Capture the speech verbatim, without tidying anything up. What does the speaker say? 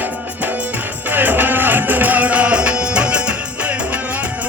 Marathwada.